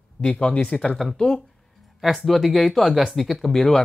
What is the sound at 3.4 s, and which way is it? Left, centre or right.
Speech, centre.